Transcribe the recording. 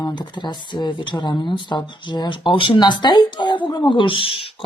Mam tak teraz wieczorami non stop, że ja już o 18 to ja w ogóle mogę już.